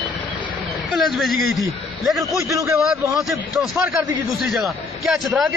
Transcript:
Ambulance भेजी गई थी, लेकिन कुछ दिनों के बाद वहां से ट्रांसफर कर दी गई दूसरी जगह। क्या चित्राल के